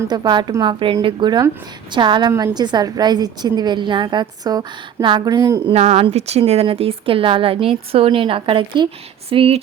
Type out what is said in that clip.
దాంతోపాటు మా ఫ్రెండ్కి కూడా చాలా మంచి సర్ప్రైజ్ ఇచ్చింది వెళ్ళినాక. సో నాకు కూడా అనిపించింది ఏదైనా తీసుకెళ్ళాలని. సో నేను అక్కడికి స్వీట్స్.